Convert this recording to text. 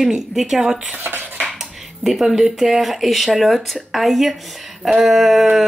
J'ai mis des carottes, des pommes de terre, échalotes, ail.